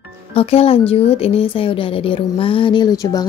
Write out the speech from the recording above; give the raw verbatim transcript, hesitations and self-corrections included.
Oke lanjut, ini saya udah ada di rumah. Ini lucu banget.